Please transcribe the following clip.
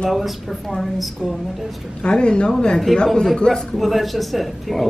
Lowest performing school in the district. I didn't know that, because that was a good school. Well, that's just it. People